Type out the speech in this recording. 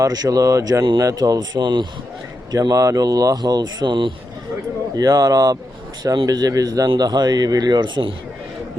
Karşılığı cennet olsun, cemalullah olsun. Ya Rab, sen bizi bizden daha iyi biliyorsun.